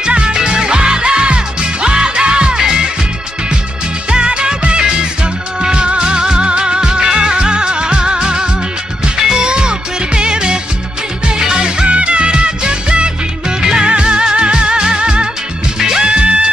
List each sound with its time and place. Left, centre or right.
0.0 s music: right
2.5 s music: centre
4.1 s music: right
13.6 s music: right
13.8 s music: right